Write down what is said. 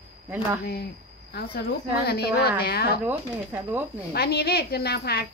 แม่นบ่ เอาสรุปมื้อนี้โลดแล้ว สรุปนี่ สรุปนี่ บัดนี้เลขขึ้นหน้าผาก